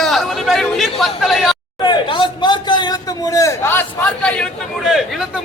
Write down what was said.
60 பேரின் உயிர் பத்தலையா? டாஸ்மாக்கை இழுத்து மூடு. டாஸ்மாக்கை இழுத்து மூடு. இழுத்து.